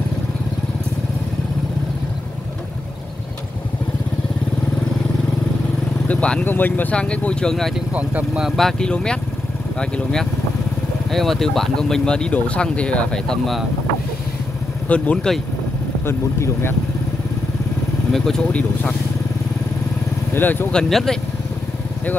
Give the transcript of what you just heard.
Từ bản của mình mà sang cái ngôi trường này thì cũng khoảng tầm 3 km. 3 km. Thế mà từ bản của mình mà đi đổ xăng thì phải tầm hơn 4 cây, hơn 4 km mới có chỗ đi đổ xăng. Đấy là chỗ gần nhất đấy. Thế.